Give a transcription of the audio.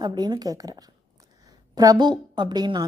அப்படின்னு கேட்குறார். பிரபு அப்படின்னா.